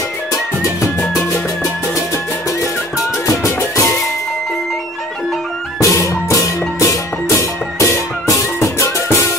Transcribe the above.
(no speech)